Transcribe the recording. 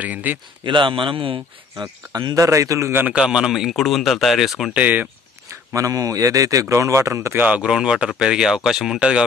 జరిగింది. ఇలా మనము అందరు రైతులు కనుక మనం ఇంకుడు గుంతలు తయారు చేసుకుంటే మనము ఏదైతే గ్రౌండ్ వాటర్ ఉంటుందో ఆ గ్రౌండ్ వాటర్ పెరిగే అవకాశం ఉంటుంది.